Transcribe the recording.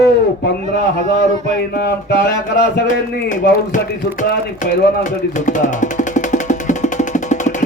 15,000 रुपये इनाम. टाळ्या करा सगळ्यांनी, बाऊलसाठी सुद्धा आणि पैलवानासाठी सुद्धा.